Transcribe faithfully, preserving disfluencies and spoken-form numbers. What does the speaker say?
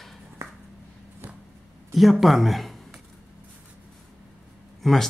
Για πάμε. Είμαστε.